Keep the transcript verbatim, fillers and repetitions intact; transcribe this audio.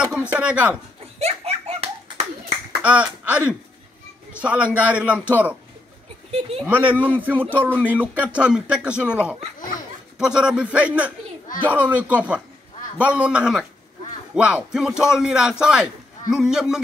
Asalaamaaleykum Sénégal. Ah Aline Sala Ngaari Lam Tooro, ma ne nun fi mu toll nii nu quatre cent mille tekk suñu loxo. Pétrole bi feeñ na, jox na nuy koppar bal nu nax nag. Waaw, fi mu toll nii daal sawaay nun ñëpp nu.